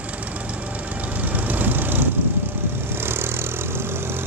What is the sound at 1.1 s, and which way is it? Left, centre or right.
Vehicle, right.